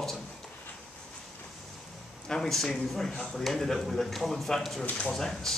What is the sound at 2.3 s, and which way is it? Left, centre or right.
Speech, centre.